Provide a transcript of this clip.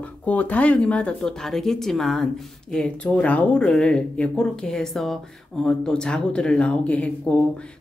그 다육이마다 또 다르겠지만, 예, 조 라오를, 예, 그렇게 해서 또 자구들을 나오게 했고.